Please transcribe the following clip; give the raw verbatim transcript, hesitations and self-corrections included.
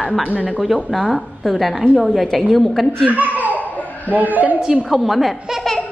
Mạnh này nè cô chú, đó, từ Đà Nẵng vô giờ chạy như một cánh chim. Một cánh chim không mỏi mệt.